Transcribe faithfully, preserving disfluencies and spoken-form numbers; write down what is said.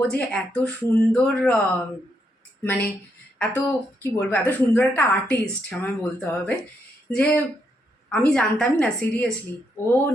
যে এত সুন্দর, মানে এত কি বলবো, এত সুন্দর একটা আর্টিস্ট আমার বলতে হবে, যে আমি জানতামই না সিরিয়াসলি। ও।